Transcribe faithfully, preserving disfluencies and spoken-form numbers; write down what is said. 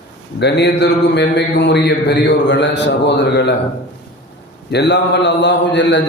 கண்ணியத்திற்கும் மேன்மைக்கும் உரிய பெரியோர்களை, சகோதரர்களை, எல்லாம் வல்ல அல்லாஹு ஜல்ல.